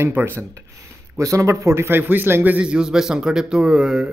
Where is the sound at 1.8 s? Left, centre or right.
Right.